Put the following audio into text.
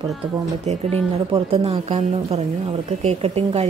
പുറത്ത് പോകുമ്പോഴത്തേക്ക് ഡിന്നർ പുറത്തുനിന്നാക്കാമെന്ന് പറഞ്ഞു. അവർക്ക് കേക്ക് കട്ടിങ്.